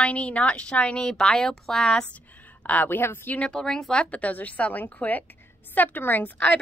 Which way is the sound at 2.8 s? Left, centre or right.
Left.